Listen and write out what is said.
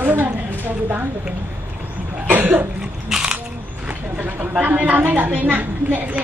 Rame-rame gak penak. Nek.